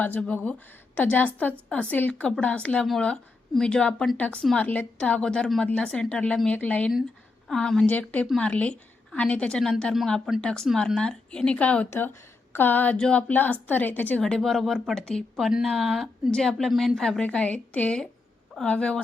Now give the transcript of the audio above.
बाजू बघू. तर जास्तच सिल्क कपडा असल्यामुळं मी जो आपण टक्स मारले तर अगोदर मधला सेंटरला मी एक लाईन म्हणजे एक टेप मारली आणि त्याच्यानंतर मग आपण टक्स मारणार. याने काय होतं का, जो आपला अस्तर आहे त्याची घडी बरोबर पडते, पण जे आपलं मेन फॅब्रिक आहे ते व्यवस्थित.